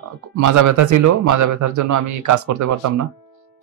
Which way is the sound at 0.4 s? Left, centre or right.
Right.